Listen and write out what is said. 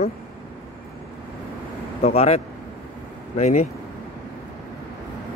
Atau karet. Nah ini.